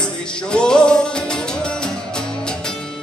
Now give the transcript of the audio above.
Show.